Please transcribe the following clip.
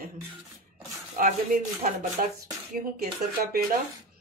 आगे भी थाने बता चुकी हूँ केसर का पेड़ा।